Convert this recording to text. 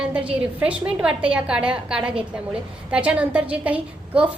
जी refreshment वाटते या काढा घेतल्यामुळे, त्याच्यानंतर जे काही कफ.